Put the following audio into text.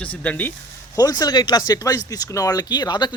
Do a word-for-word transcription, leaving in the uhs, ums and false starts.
వచ్చేసిద్దండి. హోల్సేల్గా ఇట్లా set wise తీసుకున్న వాళ్ళకి రాధాకృష్ణ.